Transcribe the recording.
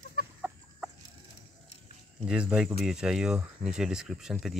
जिस भाई को भी ये चाहिए हो नीचे डिस्क्रिप्शन पे।